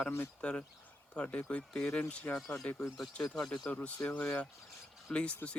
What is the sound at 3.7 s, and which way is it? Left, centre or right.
Speech, left.